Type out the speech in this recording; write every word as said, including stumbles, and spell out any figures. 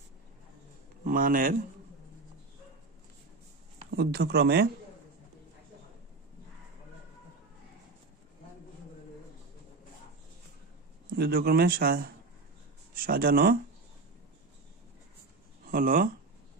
মানের ঊর্ধ্বক্রমে ঊর্ধ্বক্রমে সাজানো হলো।